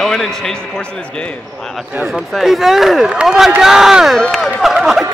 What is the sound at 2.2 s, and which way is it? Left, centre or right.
Speech, centre.